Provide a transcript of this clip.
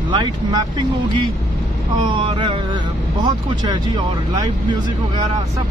Light mapping होगी और बहुत कुछ है जी, और लाइव म्यूजिक वगैरह सब।